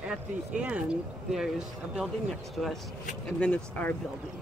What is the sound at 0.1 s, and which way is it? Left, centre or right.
Speech, centre.